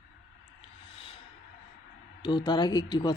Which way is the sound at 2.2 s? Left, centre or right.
Centre.